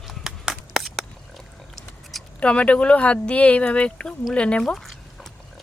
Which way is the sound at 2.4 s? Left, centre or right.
Centre.